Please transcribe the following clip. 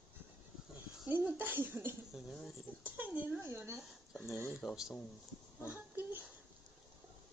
眠たいよね。眠いよ。絶対眠いよね。眠い顔したもん。あ。